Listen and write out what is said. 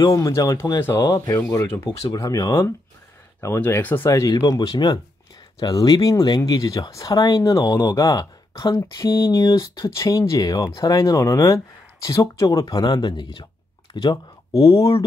어려운 문장을 통해서 배운 거를 좀 복습을 하면, 자, 먼저 엑서사이즈 1번 보시면, 자, living language죠. 살아있는 언어가 continues to change예요. 살아있는 언어는 지속적으로 변화한다는 얘기죠. 그죠? Old.